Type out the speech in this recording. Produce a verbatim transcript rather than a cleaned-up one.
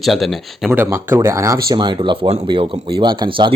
തന്നെ നമ്മുടെ മക്കളുടെ അനാവശ്യമായിട്ടുള്ള ഫോൺ ഉപയോഗം ഒഴിവാക്കാൻ സാധിക്കും.